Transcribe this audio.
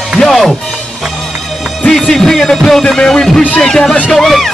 Yo, DTP in the building, man. We appreciate that. Let's go right.